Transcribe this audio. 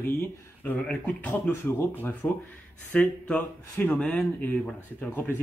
Elle coûte 39 € pour info. C'est un phénomène et voilà, c'est un grand plaisir.